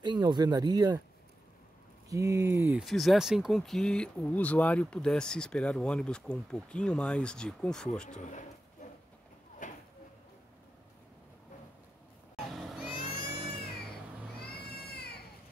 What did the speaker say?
Em alvenaria que fizessem com que o usuário pudesse esperar o ônibus com um pouquinho mais de conforto.